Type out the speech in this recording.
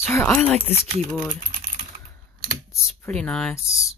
So I like this keyboard. It's pretty nice.